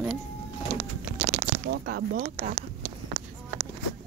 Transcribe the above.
Boca, boca.